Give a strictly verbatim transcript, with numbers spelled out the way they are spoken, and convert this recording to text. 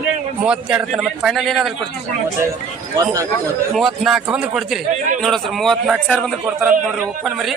ಮೂವತ್ತೆರಡು ತನ. ಮತ್ತೆ ಫೈನಲ್ ಏನಾದ್ರು ಕೊಡ್ತೀರಿ? ಮೂವತ್ನಾಲ್ಕು ಬಂದ್ರೆ ಕೊಡ್ತೀರಿ. ನೋಡ ಸರ್, ಮೂವತ್ನಾಲ್ಕು ಸಾವಿರ ಬಂದ್ರೆ ಕೊಡ್ತಾರಂತ ನೋಡ್ರಿ ಓಪನ್ ಮರಿ.